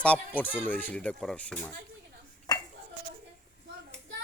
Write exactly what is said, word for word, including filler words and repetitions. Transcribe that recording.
চাপ পড়ছিল এই সিঁড়িটা করার সময়।